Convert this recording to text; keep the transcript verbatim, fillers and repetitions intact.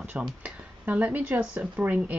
On. Now let me just bring